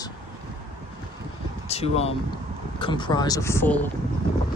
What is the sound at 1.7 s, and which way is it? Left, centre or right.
Speech, centre.